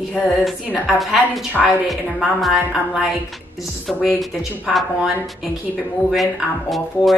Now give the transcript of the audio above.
Because, you know, I've hadn't tried it, and in my mind, I'm like, it's just a wig that you pop on and keep it moving. I'm all for